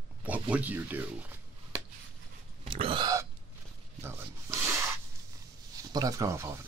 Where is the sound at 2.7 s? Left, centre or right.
Centre.